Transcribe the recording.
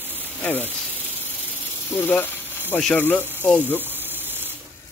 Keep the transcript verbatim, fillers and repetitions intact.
Evet. Burada başarılı olduk.